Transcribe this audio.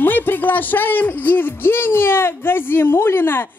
Мы приглашаем Евгения Газимуллина.